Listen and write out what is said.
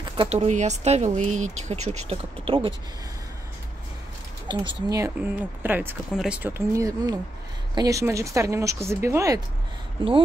Которую я оставила и не хочу что-то как-то трогать. Потому что мне, ну, нравится, как он растет. Он не, ну, конечно, Magic Star немножко забивает, но